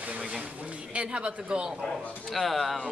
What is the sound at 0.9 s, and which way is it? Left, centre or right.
Speech, right.